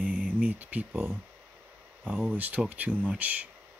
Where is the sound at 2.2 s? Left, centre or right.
Right.